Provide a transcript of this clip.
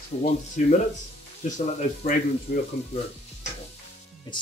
For 1 to 2 minutes, just to let those fragrance real come through. It's